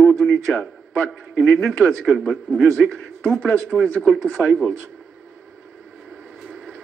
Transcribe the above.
Duni char. But in Indian classical music, 2 plus 2 is equal to 5 also.